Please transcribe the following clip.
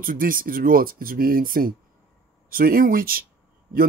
To this, it will be what? It will be 18. So in which your